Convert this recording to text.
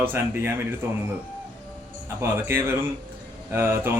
അവസാനിപ്പിക്കാൻ വേണ്ടിയിട്ട് തോന്നുന്നത്. അപ്പോൾ അതൊക്കെ വെറും.